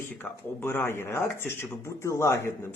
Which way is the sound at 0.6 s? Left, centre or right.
Left.